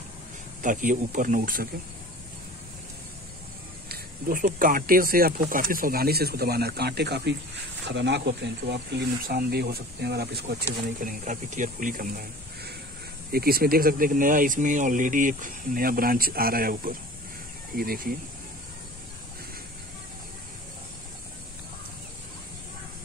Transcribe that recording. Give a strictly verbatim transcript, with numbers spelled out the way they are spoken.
ताकि ये ऊपर न उठ सके। दोस्तों कांटे से आपको काफ़ी सावधानी से इसको दबाना है। कांटे काफ़ी खतरनाक होते हैं जो आपके लिए नुकसानदेह हो सकते हैं अगर आप इसको अच्छे से नहीं करेंगे। काफ़ी केयरफुली करना है। एक इसमें देख सकते हैं कि नया इसमें ऑलरेडी एक नया ब्रांच आ रहा है ऊपर, ये देखिए।